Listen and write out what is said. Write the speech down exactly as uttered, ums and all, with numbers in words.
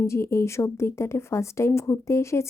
এইসব দিকটাতে first time ঘুরতে এসেছে।